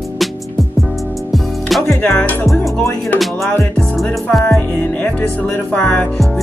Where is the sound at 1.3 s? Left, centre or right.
Centre.